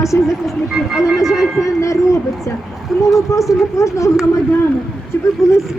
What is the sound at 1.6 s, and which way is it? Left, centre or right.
Speech, left.